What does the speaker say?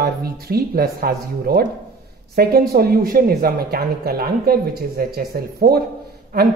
V3 plus Hasu rod. Second solution is a mechanical anchor, which is HSL4, and